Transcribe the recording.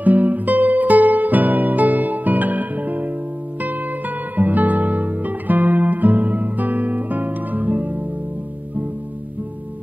(no speech)